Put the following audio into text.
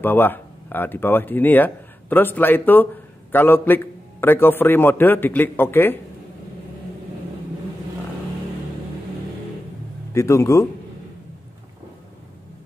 Bawah. Nah, di bawah sini ya. Terus setelah itu kalau klik recovery mode, diklik OK. Ditunggu.